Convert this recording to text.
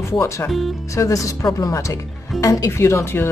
Of water, so this is problematic. And if you don't use